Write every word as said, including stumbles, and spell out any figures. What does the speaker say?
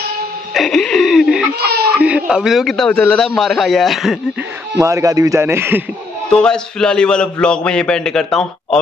अभी तो कितना उछल रहा था, मार खा गया, मार खा दी बेचारे। तो गाइस फिलहाल ये वाला व्लॉग मैं यहीं पे एंड करता हूँ। और।